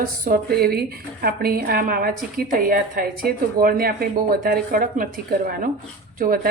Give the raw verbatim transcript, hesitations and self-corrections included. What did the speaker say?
Soft એવી આપણી આ માવા ચીક્કી તૈયાર થાય છે. તો ગોળને આપણે બહુ વધારે કડક નથી કરવાનો. જો વધારે.